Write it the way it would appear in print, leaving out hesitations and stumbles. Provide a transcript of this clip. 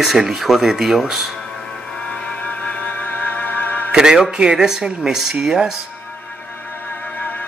El Hijo de Dios. Creo que eres el Mesías.